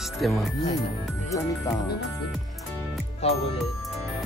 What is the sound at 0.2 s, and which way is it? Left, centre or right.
Speech, centre.